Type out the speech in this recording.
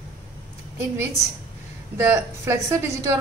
In which the flexor digitorum